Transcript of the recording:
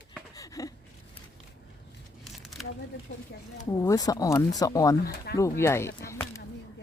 เราไม่เป็นคนแข็งแรง โอ้ยสะอ่อนสะอ่อนลูกใหญ่ ทำนั่นทำนี่